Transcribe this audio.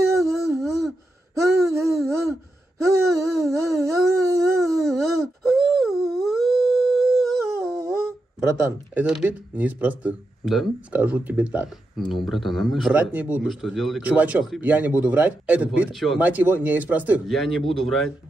Братан, этот бит не из простых. Да? Скажу тебе так. Ну, братан, а мы что? врать Не буду. Мы что, делали? Чувачок, я не буду врать. Этот бит, мать его, не из простых. Я не буду врать.